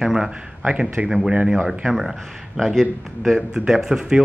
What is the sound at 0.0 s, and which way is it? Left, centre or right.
Speech, centre.